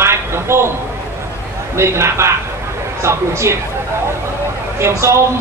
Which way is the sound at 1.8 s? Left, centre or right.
Right.